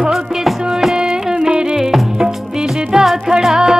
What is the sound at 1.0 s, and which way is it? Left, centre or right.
Music, centre.